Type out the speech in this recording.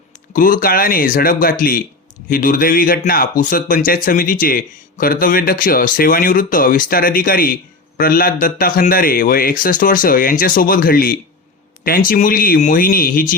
क्रूर काळाने झडप घातली. ही दुर्दैवी घटना पुसद पंचायत समितीचे कर्तव्यदक्ष सेवानिवृत्त विस्तार अधिकारी प्रल्हाद दत्ता खंदारे, वय 61 वर्ष, यांच्यासोबत घडली. त्यांची मुलगी मोहिनी हिची.